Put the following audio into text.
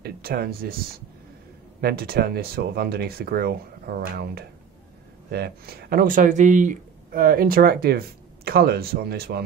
It turns this, meant to turn this sort of underneath the grille around there. And also the interactive colours on this one.